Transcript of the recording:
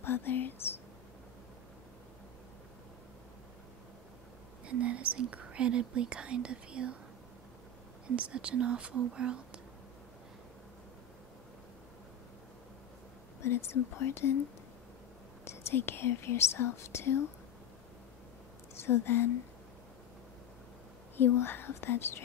Others. And that is incredibly kind of you in such an awful world. But it's important to take care of yourself too. So then you will have that strength.